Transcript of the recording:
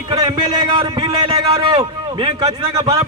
ఇక్కడ ఎమ్మెల్యే గారు బీర్ల ఐలయ్య గారు మేము ఖచ్చితంగా.